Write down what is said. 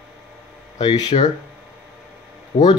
Are you sure? Words